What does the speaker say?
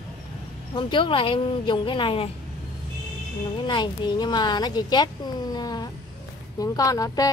Hôm trước là em dùng cái này này, dùng cái này thì nhưng mà nó chỉ chết những con ở trên.